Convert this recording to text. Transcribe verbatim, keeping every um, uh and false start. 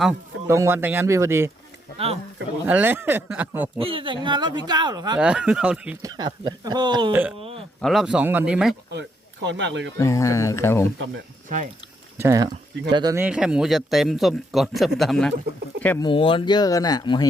เอาตรงวันแต่งงานพี่พอดี อ้าว อะไรเอา นี่จะแต่งงานรอบที่เก้าเหรอครับ เราที่เก้า โอ้โห เอารอบสองก่อนดีไหม อร่อยเข้ากันมากเลยกับ อ่าครับผม ส้มตำเนี่ย ใช่ ใช่ครับ จริงครับ แต่ตอนนี้แค่หมูจะเต็มส้มก่อนส้มตำนะ แค่หมูเยอะกันน่ะมา